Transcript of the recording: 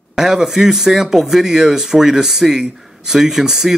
I have a few sample videos for you to see so you can see